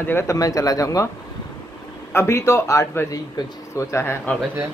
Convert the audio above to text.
जाएगा तब मैं चला जाऊँगा। अभी तो 8 बजे ही कुछ सोचा है। और वैसे।